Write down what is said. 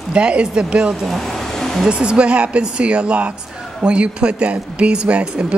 That is the buildup. And this is what happens to your locks when you put that beeswax and